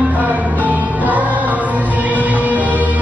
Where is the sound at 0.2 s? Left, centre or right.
Right.